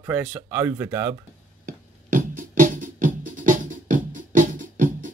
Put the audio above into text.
Press overdub.